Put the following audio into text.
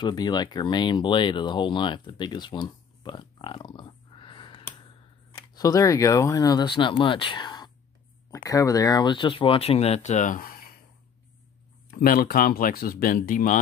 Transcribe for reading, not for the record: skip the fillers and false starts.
Would be like your main blade of the whole knife, the biggest one, but I don't know. So there you go. I know that's not much to cover there. I was just watching that Metal Complex has been